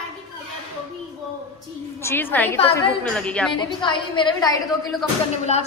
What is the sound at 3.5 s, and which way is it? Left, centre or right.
A woman's voice, centre.